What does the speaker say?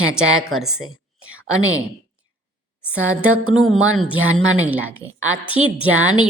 ખેંચાયા કરશે અને સાધકનું મન ધ્યાનમાં નહીં લાગે. આથી ધ્યાન.